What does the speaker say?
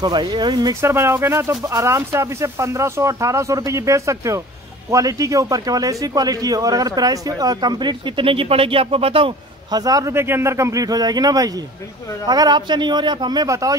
तो भाई ये मिक्सर बनाओगे ना तो आराम से आप इसे 1500-1800 रुपए की बेच सकते हो, क्वालिटी के ऊपर, केवल ऐसी क्वालिटी है। और अगर प्राइस कंप्लीट कितने की पड़ेगी आपको बताऊं, 1000 रुपए के अंदर कंप्लीट हो जाएगी ना भाई जी। अगर आपसे नहीं हो रही आप हमें बताओ।